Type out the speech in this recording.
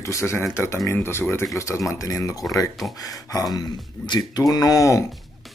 Tú estés en el tratamiento, asegúrate que lo estás manteniendo correcto. Si tú no